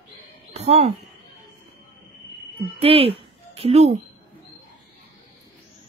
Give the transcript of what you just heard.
Prends des clous.